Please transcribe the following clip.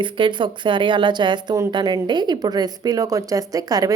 Biscuits ఒకసారి అలా చేస్తూ ఉంటానండి. ఇప్పుడు రెసిపీలోకి వచ్చేస్తే.